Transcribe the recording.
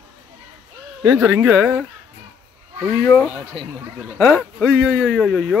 ಏನು ಸರ್ ಹಿಂಗೆ? ಅಯ್ಯೋ, ಹಾಂ, ಅಯ್ಯೋ ಅಯ್ಯೋ ಅಯ್ಯೋ ಅಯ್ಯೋ.